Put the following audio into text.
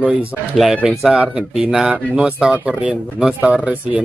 Lo hizo. La defensa argentina no estaba corriendo, no estaba recibiendo.